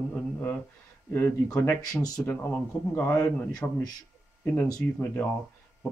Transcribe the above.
Und die Connections zu den anderen Gruppen gehalten. Und ich habe mich intensiv mit der